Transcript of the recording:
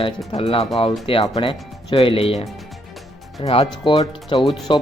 છે તલના ભાવ તે આપણે જોઈ લઈએ. રાજકોટ 1400.